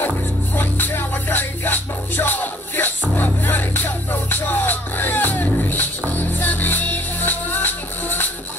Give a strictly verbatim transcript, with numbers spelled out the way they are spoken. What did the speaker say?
Right now, like I ain't got no job. Guess what? I ain't got no job.